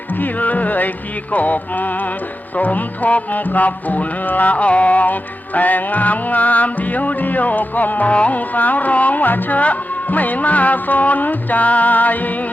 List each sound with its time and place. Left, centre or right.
0.2 s music: left